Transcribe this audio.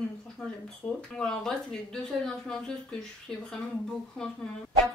Donc franchement j'aime trop. Donc voilà, en vrai c'est les deux seules influenceuses que je fais vraiment beaucoup en ce moment. Après